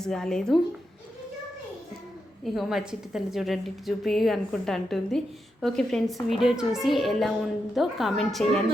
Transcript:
కాలేదు. ఇగో మా చిట్టి తల్లి చూడండి, చూపి అనుకుంటా అంటుంది. Okay friends, video చూసి ఎలా ఉందో కామెంట్ చేయండి.